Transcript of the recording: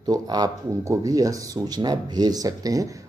तो आप उनको भी यह सूचना भेज सकते हैं।